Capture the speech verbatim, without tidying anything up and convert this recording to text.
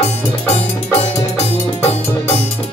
शंकर रूप।